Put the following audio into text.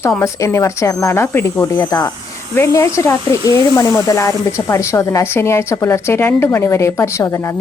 Thomas എന്നിവർ ചേർന്നാണ് പിടികൂടിയത്. വെള്ളിയാഴ്ച രാത്രി 7 മണി മുതൽ ആരംഭിച്ച പരിശോധന ശനിയാഴ്ച പുലർച്ചെ 2 മണിവരെ പരിശോധന.